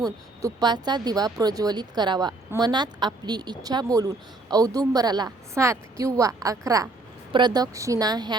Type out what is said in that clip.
तुपाचा दिवा प्रज्वलित करावा. मनात आपली इच्छा बोलून औदुंबराला 7 किंवा 11 प्रदक्षिणा ह्या.